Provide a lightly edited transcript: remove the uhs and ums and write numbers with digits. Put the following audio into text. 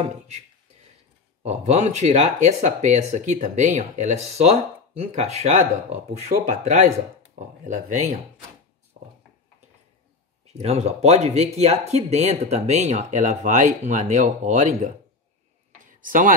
Ó, vamos tirar essa peça aqui também, ó. Ela é só encaixada, ó. Puxou para trás, ó. Ó, ela vem, ó. Ó. Tiramos, ó. Pode ver que aqui dentro também, ó, ela vai um anel O-ring. São